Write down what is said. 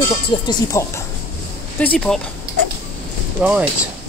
We got to the Fizzy Pop. Fizzy Pop. Right.